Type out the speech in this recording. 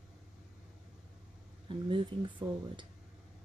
And moving forward.